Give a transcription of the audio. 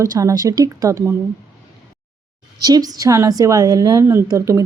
छान असे टिकतात म्हणून. चिप्स छान असे वाळल्यानंतर तुम्ही.